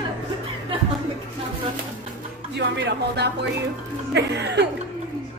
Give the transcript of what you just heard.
Do you want me to hold that for you?